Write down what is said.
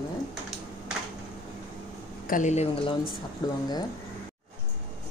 காலையில் இவங்கெல்லாம் வந்து சாப்பிடுவாங்க.